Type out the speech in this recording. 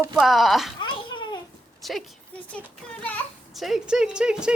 Hoppa. Çek. Teşekkürler. Çek, çek, çek, çek.